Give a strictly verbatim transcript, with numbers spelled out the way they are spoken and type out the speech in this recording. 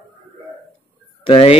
T.